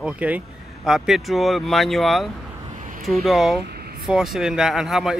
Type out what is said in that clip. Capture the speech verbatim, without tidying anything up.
Okay, uh, petrol, manual, two door, four cylinder, and how much?